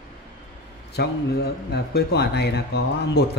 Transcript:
Trọng lượng quế quả này là có 1.